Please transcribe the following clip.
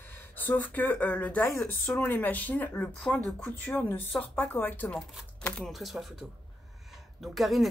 Sauf que le dies, selon les machines, le point de couture ne sort pas correctement. Je vais vous montrer sur la photo. Donc Karine